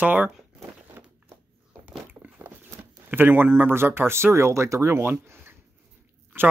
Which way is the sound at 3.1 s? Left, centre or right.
Right.